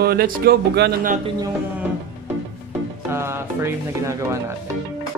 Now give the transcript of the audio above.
So let's go, buganan natin yung frame na ginagawa natin.